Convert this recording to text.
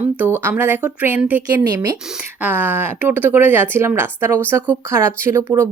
তো আমরা দেখো ট্রেন থেকে নেমে টোটোতে করে যাচ্ছিলাম। রাস্তার অবস্থা খুব খারাপ ছিল, পুরো।